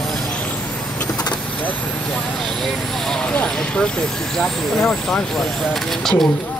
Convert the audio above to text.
Yeah, that's perfect. Exactly. How much time's left? 2.